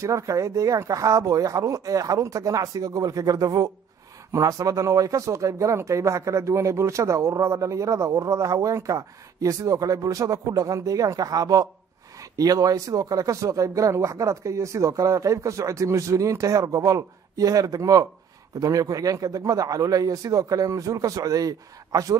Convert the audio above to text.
Shirarka ee deegaanka Xaabo ee xarunta ganacsiga gobolka Gardafuul. Munaasabadan oo ay kasoo qayb galeen qeybaha kala duwan ee bulshada, ururada dhalinyarada, ururada haweenka iyo sidoo kale bulshada ku dhaqan deegaanka Xaabo, iyadoo ay sidoo kale kasoo qayb galeen waxgaradka iyo sidoo kale qayb ka socotay mas-uuliyiinta heer gobol iyo heer degmo, gudoomiye ku-xigeenka degmada Caluula iyo sidoo kale mas-uul ka socday cashuur.